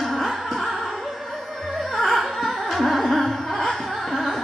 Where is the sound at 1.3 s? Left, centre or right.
Centre.